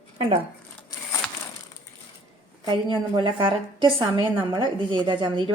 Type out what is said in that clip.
കണ്ടോ, കരിഞ്ഞൊന്നും പോലെ കറക്റ്റ് സമയം നമ്മൾ ഇത് ചെയ്താൽ മതി.